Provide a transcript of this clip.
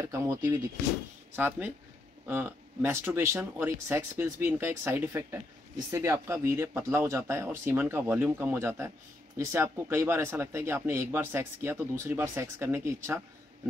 कम होती हुई दिखती है। साथ में मैस्टरबेशन और एक सेक्स पिल्स भी इनका एक साइड इफेक्ट है, जिससे भी आपका वीर्य पतला हो जाता है और सीमन का वॉल्यूम कम हो जाता है, जिससे आपको कई बार ऐसा लगता है कि आपने एक बार सेक्स किया तो दूसरी बार सेक्स करने की इच्छा।